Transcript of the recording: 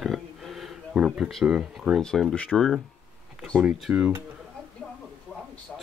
Got winner picks a Grand Slam Destroyer, 22.